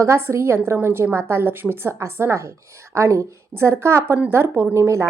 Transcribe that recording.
बघा, श्रीयंत्र म्हणजे माता लक्ष्मीचं आसन आहे आणि जर का आपण दर पौर्णिमेला.